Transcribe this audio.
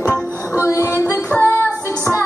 With the classic.